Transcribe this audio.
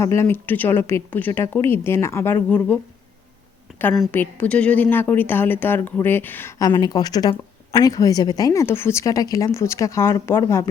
ভাবলাম একটু চলো পেট পুজোটা করি, দেন আবার ঘুরবো, কারণ পেট পুজো যদি না করি তাহলে তো আর ঘুরে মানে কষ্টটা অনেক হয়ে যাবে, তাই না? তো ফুচকাটা খেলাম। ফুচকা খাওয়ার পর ভাবলাম।